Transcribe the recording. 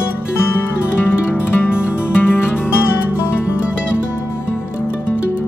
(no speech)